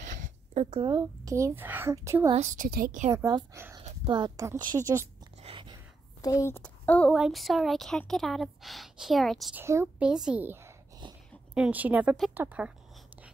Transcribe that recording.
The girl gave her to us to take care of, but then she just faked, oh, I'm sorry, I can't get out of here. It's too busy. And she never picked up her.